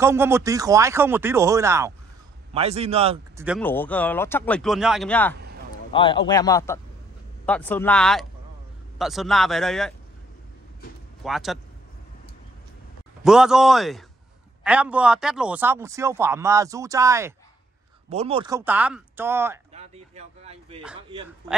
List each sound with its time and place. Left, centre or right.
0.0 s a man's voice: centre
3.4 s speech: centre
5.3 s a sound: right
5.9 s a man's voice: centre
11.2 s speech: centre
13.2 s a man's voice: centre
19.7 s a sound: centre